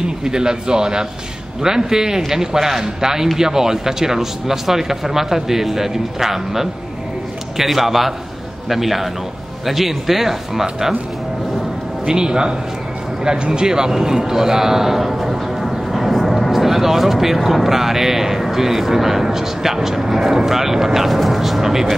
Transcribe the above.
Qui della zona. Durante gli anni 40 in via Volta c'era la storica fermata di un tram che arrivava da Milano. La gente affamata veniva e raggiungeva appunto la Stella d'Oro per comprare di prima necessità, cioè per comprare le patate per sopravvivere.